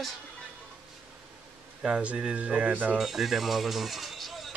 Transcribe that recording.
Y'all see this? Yeah, dog. This that motherfucking.